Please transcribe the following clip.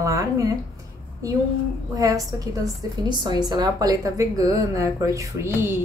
Alarme, né? E o resto aqui das definições. Ela é uma paleta vegana, cruelty free.